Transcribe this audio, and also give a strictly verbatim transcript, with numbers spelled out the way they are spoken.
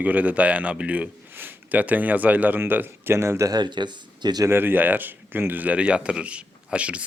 Göre de dayanabiliyor. Zaten yaz aylarında genelde herkes geceleri yayar, gündüzleri yatırır. Aşırı.